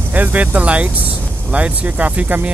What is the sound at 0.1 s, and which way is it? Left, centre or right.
Speech, right.